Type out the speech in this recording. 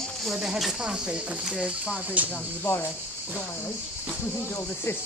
Where they had the fireplaces under the boilers to heat all the systems.